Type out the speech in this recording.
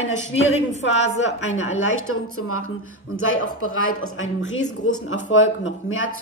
Einer schwierigen Phase eine Erleichterung zu machen und sei auch bereit, aus einem riesengroßen Erfolg noch mehr zu